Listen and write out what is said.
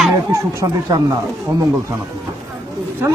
কি সুখ শান্তি চান না অমঙ্গল চান আপনি?